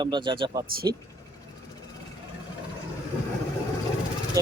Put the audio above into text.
আমরা যা যা পাচ্ছি।